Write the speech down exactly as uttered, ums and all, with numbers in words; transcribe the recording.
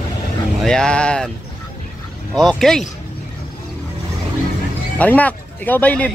Ayan. Okay. Paring Mac, ikaw ba libre?